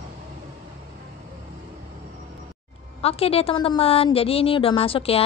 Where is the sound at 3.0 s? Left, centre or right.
Left.